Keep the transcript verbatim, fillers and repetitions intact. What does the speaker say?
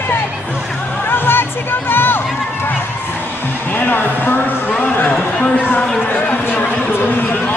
Go Lexi, go Val! And our first runner, the first time we had a female in the lead.